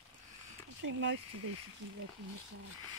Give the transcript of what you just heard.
I think most of these have been ready now.